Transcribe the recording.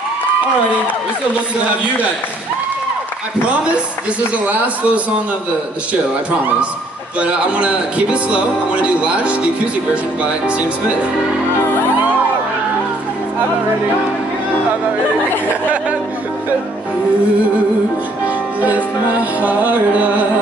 Alrighty, we're so lucky to have you guys. I promise this is the last slow song of the show, I promise. But I want to keep it slow. I want to do Latch, the acoustic version by Sam Smith. I'm not ready. I'm not ready. You lift my heart up.